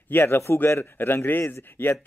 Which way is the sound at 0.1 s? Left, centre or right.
Left.